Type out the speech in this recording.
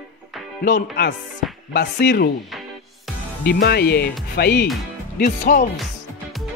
Known as Bassirou Diomaye Faye, dissolves.